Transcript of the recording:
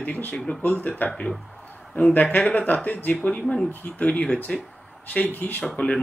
ধীরে সেগুলো গলতে থাকলো এবং দেখা গেল তাতে যে পরিমাণ ঘি তৈরি হয়েছে সেই ঘি সকলের।